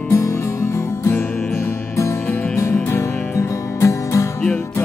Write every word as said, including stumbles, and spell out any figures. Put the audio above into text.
Nu creo. El.